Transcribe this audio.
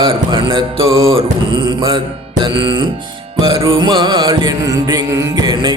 மனத்தோர் உன்மத்தன் வருமால் என்றிங்கெனை.